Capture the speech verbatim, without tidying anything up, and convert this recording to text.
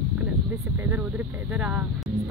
Ne znam, di se peder, udri pedera.